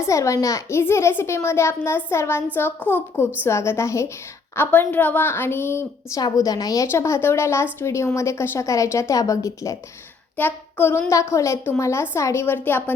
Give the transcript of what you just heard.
सर्वांना इझी रेसिपीमध्ये आपणा सर्वांचं खूप खूप स्वागत आहे. आपण रवा आणि साबुदाणा याच्या भातवड्या लास्ट व्हिडिओमध्ये कशा करायच्या त्या बघितल्यात, त्या करून दाखवल्यात तुम्हाला. साडीवरती आपण.